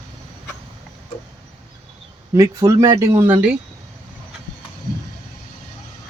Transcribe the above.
మీకు full matting ఉందండి.